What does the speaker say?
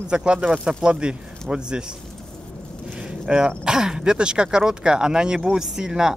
Закладываться плоды вот здесь. Веточка короткая, она не будет сильно